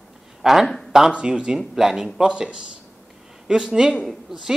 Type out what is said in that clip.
and terms used in planning process. You see